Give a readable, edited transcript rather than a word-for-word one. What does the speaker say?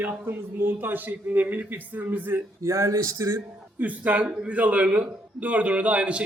Yaptığımız montaj şeklinde mini fixlerimizi yerleştirip üstten vidalarını dördünü de aynı şekilde.